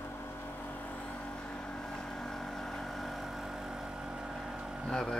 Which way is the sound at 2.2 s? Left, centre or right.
Centre.